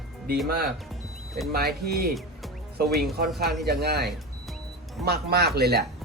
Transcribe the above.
ดีมาก เป็นไม้ที่สวิงค่อนข้างที่จะง่าย มาก ๆ เลยแหละ